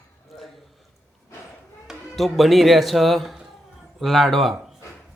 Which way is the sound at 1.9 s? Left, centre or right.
Centre.